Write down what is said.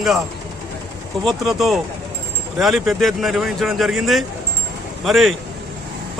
కొవ్వొత్తులతో rally పెద్ద ఎత్తున నిర్వహించడం జరిగింది. మరి.